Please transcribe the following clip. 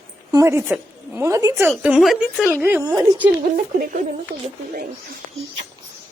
मधी चल, मधी चल, तू मधी चल ग, मधी चल ग, नखरे करू नको ग तुला.